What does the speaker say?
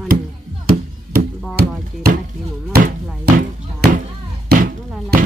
Bò lò chị ta chỉ nó lại.